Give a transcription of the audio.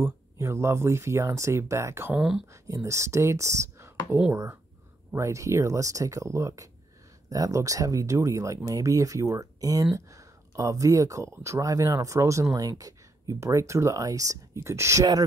Your lovely fiance back home in the States, or right here, let's take a look. That looks heavy duty, like maybe if you were in a vehicle driving on a frozen lake, you break through the ice, you could shatter.